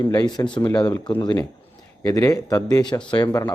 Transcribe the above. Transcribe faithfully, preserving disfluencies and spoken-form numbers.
ലൈസൻസുമില്ലാതെ വിൽക്കുന്നതിന് എതിരെ തദ്ദേശ സ്വയംഭരണ.